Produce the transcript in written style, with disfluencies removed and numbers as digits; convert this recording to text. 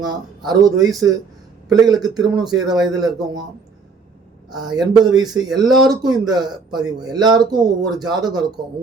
60 வயசு பிள்ளைகளுக்கு திருமணம் செய்கிற வயதில் இருக்கவங்க, 80 வயசு எல்லாருக்கும் இந்த பதிவு. எல்லாருக்கும் ஒவ்வொரு ஜாதகம் இருக்கும்.